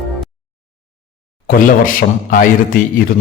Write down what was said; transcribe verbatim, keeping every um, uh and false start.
കൊല്ലവർഷം ആയിരത്തി ഇരുന്നൂറ്റി.